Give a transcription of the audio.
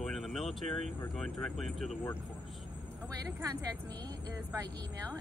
Going in the military or going directly into the workforce. A way to contact me is by email.